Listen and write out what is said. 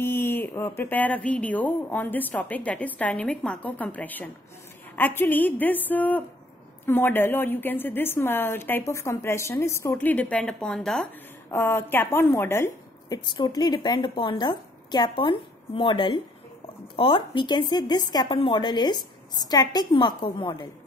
We prepare a video on this topic, that is dynamic Markov compression. Actually, this model, or you can say this type of compression, is totally depend upon the Capon model. It's totally depend upon the Capon model, or we can say this Capon model is static Markov model.